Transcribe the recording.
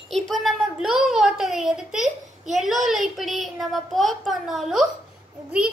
இப்போ நம்ம ப்ளூ வாட்டரை எடுத்து எல்லோவில் இப்படி நம்ம போர் பண்ணாலும் க்ரீன்.